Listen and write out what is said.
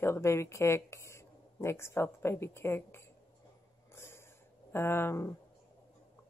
Feel the Baby Kick, NYX Felt the Baby Kick.